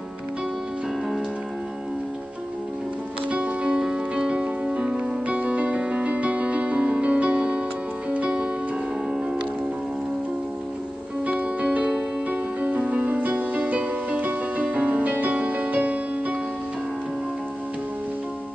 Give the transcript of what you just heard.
(no speech)